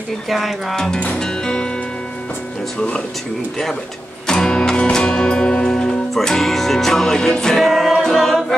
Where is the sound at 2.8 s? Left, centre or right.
Centre.